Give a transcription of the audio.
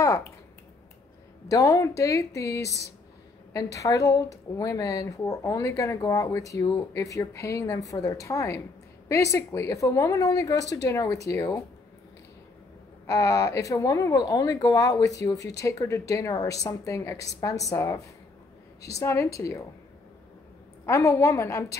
Up. Don't date these entitled women who are only going to go out with you if you're paying them for their time. Basically, if a woman only goes to dinner with you, if a woman will only go out with you if you take her to dinner or something expensive, she's not into you. I'm a woman. I'm